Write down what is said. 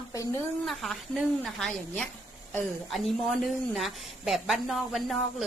ไปนึ่งนะคะ นึ่งนะคะ อย่างเงี้ย เออ อันนี้หม้อนึ่งนะ แบบบ้านนอกบ้านนอกเลย